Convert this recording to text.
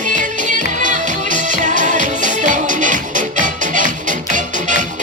Jen mě nauč Charleston.